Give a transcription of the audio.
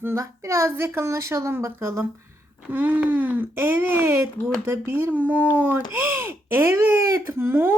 Biraz yakınlaşalım bakalım. Evet, burada bir mor. Evet, mor.